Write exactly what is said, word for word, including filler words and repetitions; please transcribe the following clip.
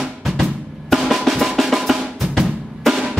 (no speech)